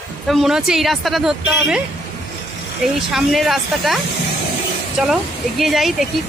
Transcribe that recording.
তো মনে হচ্ছে এই রাস্তাটা ধরতে হবে, এই সামনের রাস্তাটা। চলো এগিয়ে যাই, দেখি।